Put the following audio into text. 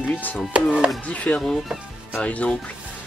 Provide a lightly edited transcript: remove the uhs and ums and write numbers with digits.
C'est un peu différent. Par exemple,